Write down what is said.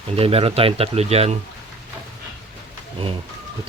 And then meron tayong tatlo dyan.